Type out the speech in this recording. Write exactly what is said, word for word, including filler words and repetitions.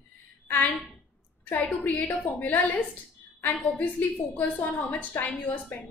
And try to create a formula list and obviously focus on how much time you are spending.